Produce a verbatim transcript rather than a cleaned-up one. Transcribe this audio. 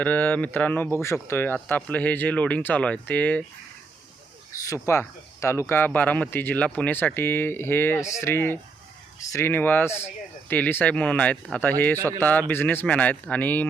तर मित्रांनो, बघू शकतोय, आत्ता आपलं हे जे लोडिंग चालू आहे ते सुपा, तालुका बारामती, जिल्हा पुणेसाठी हे श्री श्रीनिवास तेलीसाहेब म्हणून आहेत. आता हे स्वतः बिझनेसमॅन आहेत आणि.